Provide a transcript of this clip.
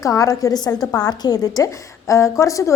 കാറൊക്കെ ഒരു സ്ഥലത്ത് പാർക്ക് ചെയ്തിട്ട് കുറച്ച് ദൂരം.